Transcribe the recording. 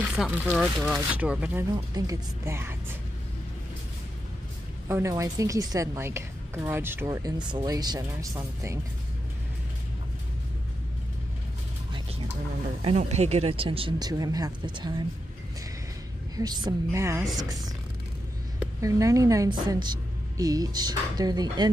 Something for our garage door, but I don't think it's that. Oh no, I think he said like garage door insulation or something. I can't remember. I don't pay good attention to him half the time. Here's some masks. They're 99 cents each. They're the